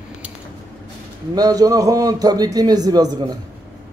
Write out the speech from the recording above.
Marjonaxon, tabriklaymiz deb yozdik ana.